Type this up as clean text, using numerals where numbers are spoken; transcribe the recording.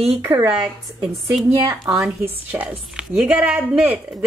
The correct insignia on his chest. You gotta admit,